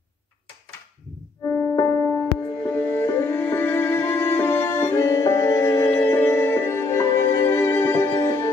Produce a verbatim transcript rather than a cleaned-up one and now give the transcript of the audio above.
(no speech)